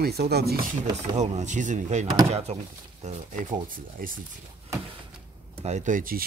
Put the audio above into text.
你收到机器的时候呢，其实你可以拿家中的 A4 纸、A4 纸来对机器。